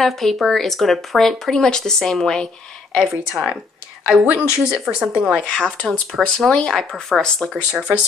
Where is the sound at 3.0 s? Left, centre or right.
Centre.